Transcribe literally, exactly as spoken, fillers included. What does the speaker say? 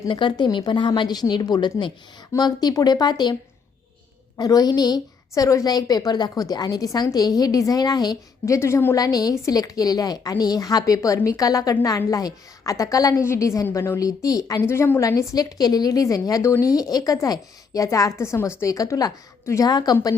करते मी, पण हा माझ्याशी नीट बोलत नाही. मग ती पुढे पाहते, रोहिणी सरोजला एक पेपर दाखवते आणि ती सांगते, हे डिझाईन आहे जे तुझ्या मुलाने सिलेक्ट केलेले आहे आणि हा पेपर मी कलाकडनं आणला आहे. आता कलाने जी डिझाईन बनवली ती आणि तुझ्या मुलाने सिलेक्ट केलेली डिझाईन ह्या दोन्हीही एकच आहे. याचा अर्थ समजतोय का तुला? तुझ्या कंपनी.